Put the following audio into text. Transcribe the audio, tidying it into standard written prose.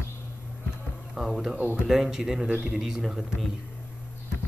او د outline چې دی نو دا ترې د دې ځای نه ختمیږي.